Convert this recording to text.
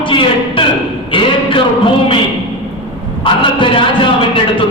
8 acre ഭൂമി അന്നത്തെ രാജാവിന്റെ അടുത്ത്.